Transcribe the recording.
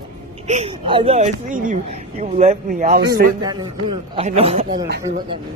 I know, I seen you. You left me. I was sitting. I know. She looked at me.